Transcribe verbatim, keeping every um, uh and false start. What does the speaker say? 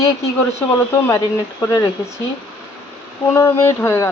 দিয়ে কী করেছি বলো তো, ম্যারিনেট করে রেখেছি, পনেরো মিনিট হয়ে গেল।